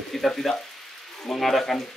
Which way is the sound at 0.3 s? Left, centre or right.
Centre.